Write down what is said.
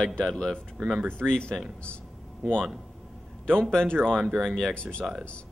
Deadlift, remember three things. 1. Don't bend your arm during the exercise.